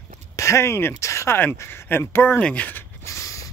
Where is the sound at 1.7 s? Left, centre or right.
Left.